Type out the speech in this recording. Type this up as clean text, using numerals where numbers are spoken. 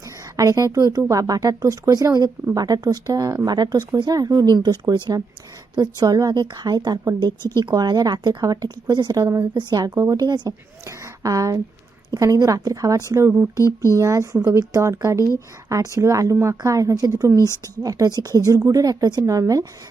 আর এখানে একটু একটু বাটার টোস্ট করেছিলাম, ওই যে বাটার টোস্ট করেছিলাম, আর একটু ডিম টোস্ট করেছিলাম। তো চলো আগে খাই, তারপর দেখছি কি করা যায়। রাতের খাবারটা কী করেছে সেটাও তোমাদের সাথে শেয়ার করবো, ঠিক আছে। আর এখানে কিন্তু রাতের খাবার ছিল রুটি, পেঁয়াজ, ফুলকপির তরকারি, আর ছিল আলু মাখা, আর এখানে হচ্ছে দুটো মিষ্টি, একটা হচ্ছে খেজুর গুড়ের, একটা হচ্ছে নর্মাল।